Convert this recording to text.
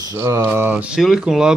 Silicon Lab.